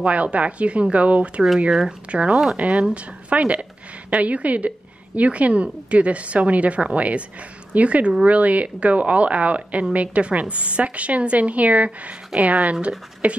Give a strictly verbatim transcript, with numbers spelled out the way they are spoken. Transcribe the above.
While back. You can go through your journal and find it. Now you could, you can do this so many different ways. You could really go all out and make different sections in here, and if